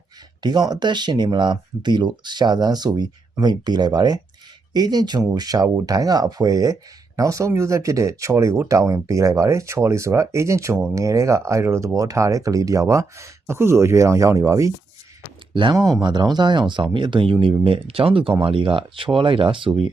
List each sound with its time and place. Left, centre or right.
0.4 s speech: right
16.0 s speech: right